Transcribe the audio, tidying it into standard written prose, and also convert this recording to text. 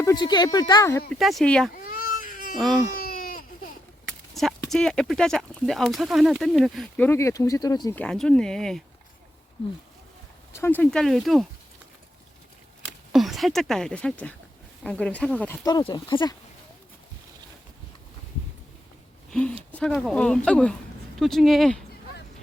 애플 줄게. 애플 따. 애플 따, 제이야. 어. 자, 제이야, 애플 따자. 근데 아우, 사과 하나 따면은 여러 개가 동시에 떨어지니까 안 좋네. 천천히 따려 해도 살짝 따야 돼, 살짝. 안 그러면 사과가 다 떨어져. 가자. 사과가 엄청. 아이고요. 도중에.